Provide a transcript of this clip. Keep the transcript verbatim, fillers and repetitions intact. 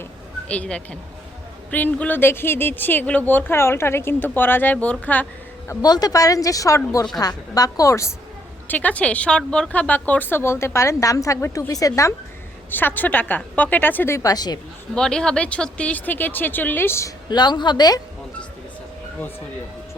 এই যে দেখেন, প্রিন্টগুলো দেখিয়ে দিচ্ছি। এগুলো বোরখার অল্টারে কিন্তু পরা যায়। বোরখা বলতে পারেন যে শর্ট বোরখা বা কোর্স, ঠিক আছে? শর্ট বোরখা বা কোর্সও বলতে পারেন। দাম থাকবে টু পিসের দাম সাতশো টাকা। পকেট আছে দুই পাশে। বডি হবে ছত্রিশ থেকে ছেচল্লিশ, লং হবে পঞ্চাশ থেকে। ও সরি আপু।